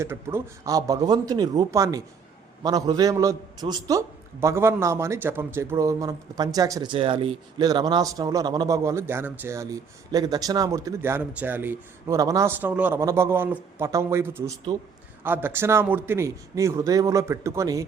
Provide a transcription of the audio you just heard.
చేసేటప్పుడు ఆ భగవంతుని రూపాన్ని మన హృదయంలో చూస్తూ భగవన్నామాన్ని జపం చేయి. ఇప్పుడు మనం పంచాక్షరి చేయాలి, లేదా రమణాశ్రమంలో రమణ భగవాను ధ్యానం చేయాలి, లేక దక్షిణామూర్తిని ధ్యానం చేయాలి. నువ్వు రమణాశ్రమంలో రమణ భగవాను పటం వైపు చూస్తూ ఆ దక్షిణామూర్తిని నీ హృదయంలో పెట్టుకొని.